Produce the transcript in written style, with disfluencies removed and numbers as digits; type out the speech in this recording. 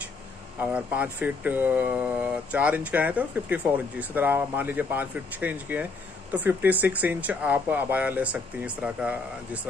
अगर 5 feet 4 inch का है तो 54 इंच। इसी तरह मान लीजिए 5 फीट 6 इंच के हैं तो 56 इंच आप अबाया ले सकती हैं इस तरह का, जिस तरह।